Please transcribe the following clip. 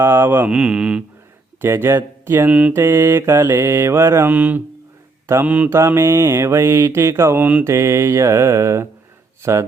త్యజత్యంతే కలేవరం తం తమేవైతి కౌంతేయ.